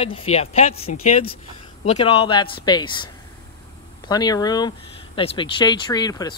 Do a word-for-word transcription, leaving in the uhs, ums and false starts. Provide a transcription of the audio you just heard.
If you have pets and kids, look at all that space. Plenty of room. Nice big shade tree to put a